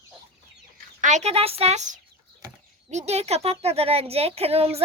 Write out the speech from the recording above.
Arkadaşlar, videoyu kapatmadan önce kanalımıza